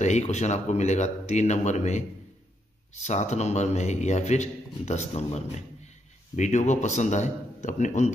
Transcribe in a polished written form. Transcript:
तो यही क्वेश्चन आपको मिलेगा 3 नंबर में, 7 नंबर में या फिर 10 नंबर में। वीडियो को पसंद आए तो अपने उन।